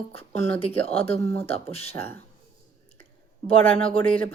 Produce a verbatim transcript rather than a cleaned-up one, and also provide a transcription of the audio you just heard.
অন্যদিকে অদম্য তপস্যা। বরানগরের।